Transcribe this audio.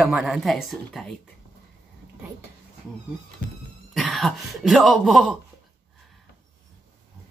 ከማን እንታይ እሱ እንታይ? እንታይ? ለቦ።